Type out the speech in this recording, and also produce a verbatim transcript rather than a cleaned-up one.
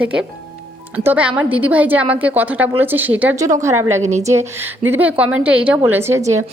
থেকে। তবে আমার দিদিভাই যে আমাকে কথাটা বলেছে সেটার জন্য খারাপ লাগেনি, যে দিদিভাই কমেন্টে এইটা বলেছে যে।